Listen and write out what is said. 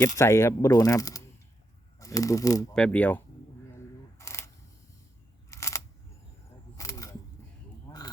ก็บใส่ครับบ่โดนครับ ปุ๊บปุ๊บแป๊บเดียว